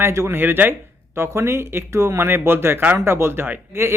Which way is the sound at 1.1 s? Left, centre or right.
Right.